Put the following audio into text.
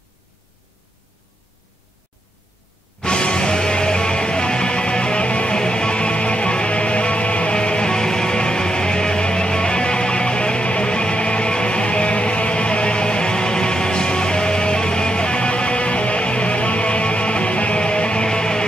(no speech)